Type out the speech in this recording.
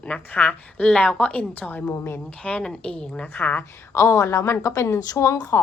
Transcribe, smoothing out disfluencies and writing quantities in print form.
นะคะแล้วก็ enjoy moment แค่นั้นเองนะคะอ๋อแล้วมันก็เป็นช่วงของ